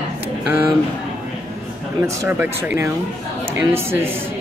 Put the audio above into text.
I'm at Starbucks right now, and this is